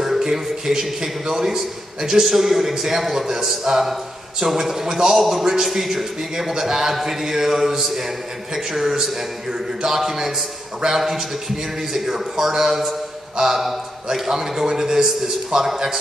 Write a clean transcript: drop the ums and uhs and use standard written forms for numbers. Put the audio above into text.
Gamification capabilities. And just show you an example of this. So with all the rich features, being able to add videos and pictures and your documents around each of the communities that you're a part of. Like I'm going to go into this ProductX